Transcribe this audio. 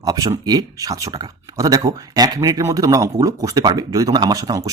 Option A 700 টাকা। অর্থাৎ দেখো, 1 মিনিটের মধ্যে তোমরা অঙ্কগুলো করতে পারবে যদি তোমরা আমার সাথে অঙ্ক।